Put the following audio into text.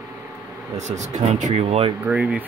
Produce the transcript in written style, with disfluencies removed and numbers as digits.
This is country white gravy.